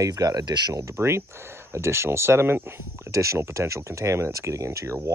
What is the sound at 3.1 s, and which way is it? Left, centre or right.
Speech, right.